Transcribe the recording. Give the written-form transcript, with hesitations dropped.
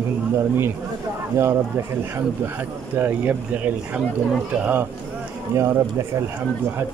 الظالمين. يا رب لك الحمد حتى يبلغ الحمد منتهى. يا رب لك الحمد حتى.